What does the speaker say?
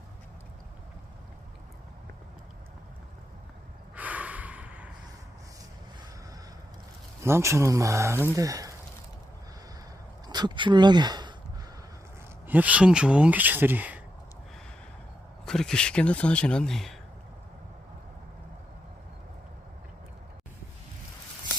난초는 많은데 특출나게 엽성 좋은 개체들이 그렇게 쉽게 나타나진 않네.